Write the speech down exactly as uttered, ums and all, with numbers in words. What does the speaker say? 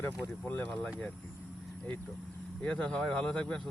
পরি, পড়লে ভালো লাগে আর কি। এই তো, ঠিক আছে, সবাই ভালো থাকবেন।